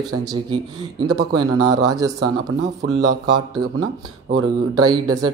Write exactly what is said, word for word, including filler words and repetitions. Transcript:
சாங்சுரிக்கு. இந்த பக்கம் என்னென்னா ராஜஸ்தான் அப்படின்னா ஃபுல்லாக காட்டு, அப்படின்னா ஒரு ட்ரை டெசர்ட்.